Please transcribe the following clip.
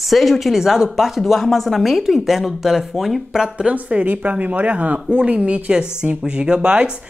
Seja utilizado parte do armazenamento interno do telefone para transferir para a memória RAM. O limite é 5 GB.